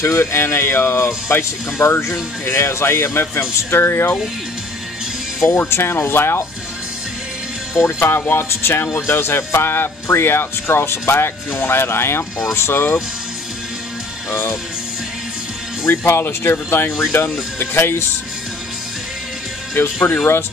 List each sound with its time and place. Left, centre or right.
0.0 s speech: left
5.4 s speech: left
8.1 s speech: left
15.9 s speech: left
19.7 s speech: left